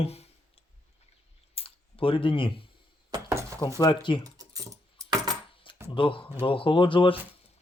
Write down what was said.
По рідині. В комплекті доохолоджувач.